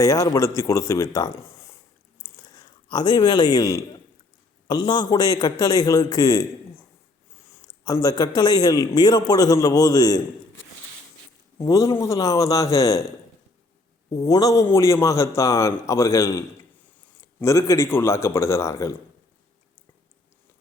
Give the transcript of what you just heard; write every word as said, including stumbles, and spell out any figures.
தயார்படுத்தி கொடுத்து விட்டான். அதே வேளையில் அல்லாஹுடைய கட்டளைகளுக்கு அந்த கட்டளைகள் மீறப்படுகின்ற போது முதல் முதலாவதாக உணவு மூலியமாகத்தான் அவர்கள் நெருக்கடிக்கு உள்ளாக்கப்படுகிறார்கள்.